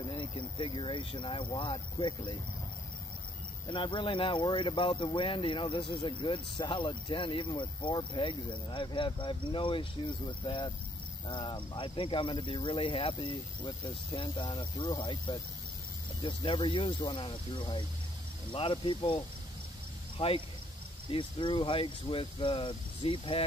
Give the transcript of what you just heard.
In any configuration I want quickly. And I'm really not worried about the wind. You know, this is a good solid tent, even with 4 pegs in it. I have no issues with that. I think I'm going to be really happy with this tent on a through hike, but I've just never used one on a through hike. A lot of people hike these through hikes with Z-Pack.